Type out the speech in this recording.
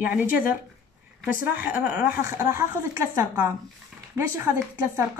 يعني جذر، بس راح اخذ ثلاث أرقام. ليش أخذت ثلاث أرقام؟